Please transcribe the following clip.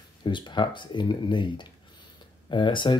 who is perhaps in need. So